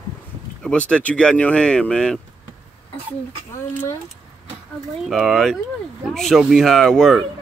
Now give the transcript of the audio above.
What's that you got in your hand, man? All right. Show me how it works.